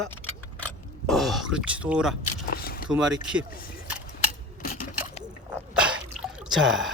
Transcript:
그렇지, 소라. 두 마리 킵. 자.